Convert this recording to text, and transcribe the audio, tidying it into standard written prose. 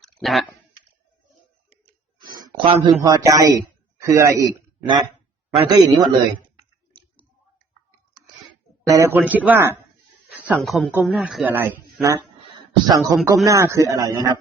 นะฮะ ความพึงพอใจคืออะไรอีกนะ มันก็อย่างนี้หมดเลย หลายๆคนคิดว่า สังคมก้มหน้าคืออะไรนะ สังคมก้มหน้าคืออะไรนะครับ